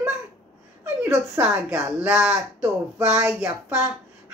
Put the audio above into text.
מה? אני רוצה עגלה טובה, יפה.